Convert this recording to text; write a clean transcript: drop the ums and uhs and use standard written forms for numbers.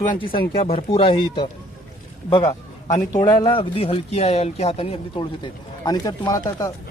यांची संख्या भरपूर आहे इथं बघा. आणि तोडायला अगदी हलकी आहे, हलकी हाताने अगदी तोडू शकते. आणि जर तुम्हाला आता